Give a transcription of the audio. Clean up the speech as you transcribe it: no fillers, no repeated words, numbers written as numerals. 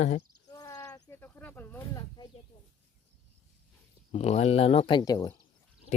છે તો ખરા, પણ મોરલા ખાઈ જતો. મોહલ્લા ન ખાઈ હોય.